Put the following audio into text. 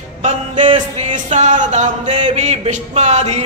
वन्दे श्री शारदां देवी विष्माधि।